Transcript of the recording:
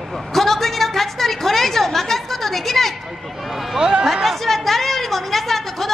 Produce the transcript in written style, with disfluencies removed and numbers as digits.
この国の舵取り、これ以上任すことできない。私は誰よりも皆さんとこの